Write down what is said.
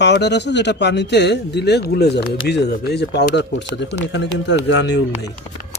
Powder আছে যেটা পানিতে দিলে গুলে যাবে, ভিজে যাবে। এই যে পাউডার পড়ছে দেখুন, এখানে কিন্তু আর গ্রানিউল নেই।